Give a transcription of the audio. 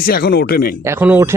এখন ওঠে নেই। এখনো ওঠে।